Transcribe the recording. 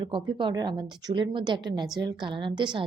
Coffee powder আমাদের চুলের মধ্যে একটা ন্যাচারাল কালার আনতে সাহায্য।